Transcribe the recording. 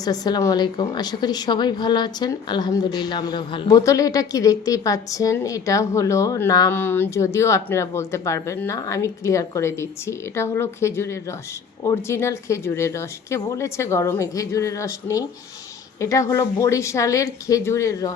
আসসালামু আলাইকুম। আশা করি সবাই ভালো আছেন। আলহামদুলিল্লাহ আমরা ভালো। বোতলে এটা কি দেখতেই পাচ্ছেন, এটা হলো নাম যদিও আপনারা বলতে পারবেন না, আমি ক্লিয়ার করে দিচ্ছি। এটা হলো খেজুরের রস, অরিজিনাল খেজুরের রস। কে বলেছে গরমে খেজুরের রস নেই? এটা হলো বরিশালের খেজুরের রস।